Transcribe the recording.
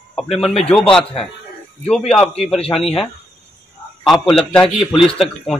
अपने मन में जो बात है, जो भी आपकी परेशानी है, आपको लगता है कि ये पुलिस तक पहुंच।